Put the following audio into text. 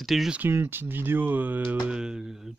C'était juste une petite vidéo.